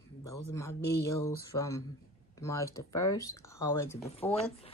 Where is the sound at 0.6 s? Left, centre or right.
Centre.